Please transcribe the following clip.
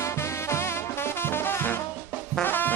(no speech)